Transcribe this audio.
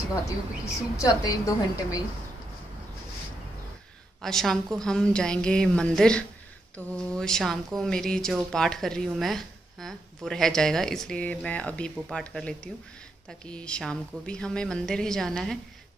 सुखाती हूँ क्योंकि सूख जाते हैं 1-2 घंटे में ही। आज शाम को हम जाएंगे मंदिर, तो शाम को मेरी जो पाठ कर रही हूँ मैं, हाँ, वो रह जाएगा, इसलिए मैं अभी वो पाठ कर लेती हूँ ताकि शाम को भी हमें मंदिर ही जाना है।